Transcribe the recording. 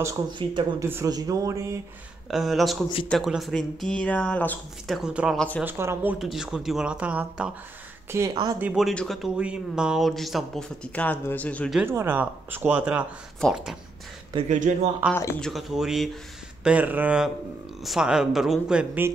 Sconfitta contro il Frosinone, la sconfitta con la Fiorentina, la sconfitta contro la Lazio, una squadra molto discontinua l'Atalanta, che ha dei buoni giocatori, ma oggi sta un po' faticando, nel senso il Genoa è una squadra forte, perché il Genoa ha i giocatori per comunque.